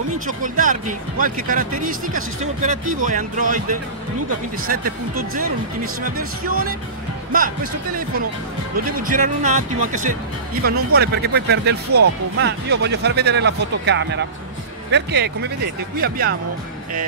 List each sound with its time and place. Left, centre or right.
0.3 s speech: right
8.8 s speech: right